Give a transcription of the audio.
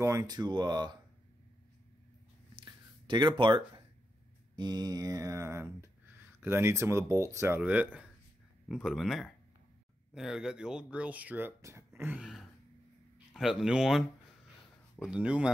Going to take it apart, and because I need some of the bolts out of it, and put them in there. There, we got the old grill stripped. Got the new one with the new mount.